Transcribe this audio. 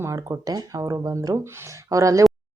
ಮಾಡಿಕೊಟ್ಟೆ. ಅವರು ಬಂದರು. ಅವರಲ್ಲೇ.